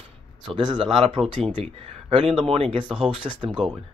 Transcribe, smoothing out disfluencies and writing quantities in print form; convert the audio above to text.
So this is a lot of protein. Early in the morning, gets the whole system going.